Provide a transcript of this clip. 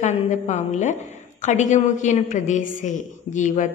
කන්ද පවුල කඩිගමුව කියන ප්‍රදේශයේ ජීවත්.